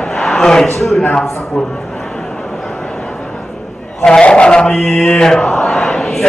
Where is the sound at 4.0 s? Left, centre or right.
Centre.